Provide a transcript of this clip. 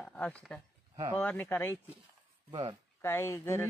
औषध फवारणी करायची. बर. काही गरज.